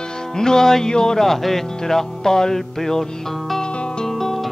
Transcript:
No hay horas extras pa'l peón.